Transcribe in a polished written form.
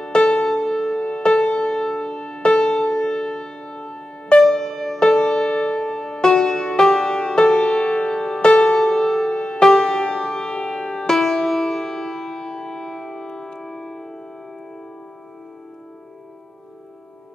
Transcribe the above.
(no speech)